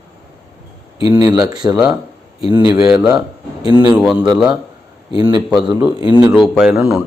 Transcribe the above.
ఇన్ని లక్షల, ఇన్ని వేల, ఇన్ని వందల, ఇన్ని పదులు, ఇన్ని రూపాయలను.